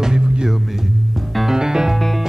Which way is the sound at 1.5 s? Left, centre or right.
Centre.